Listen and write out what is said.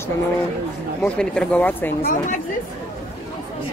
Но можно ли торговаться, я не знаю.